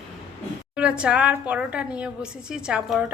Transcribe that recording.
চা আর পরোটা নিয়ে বসেছি, চা পরোটা।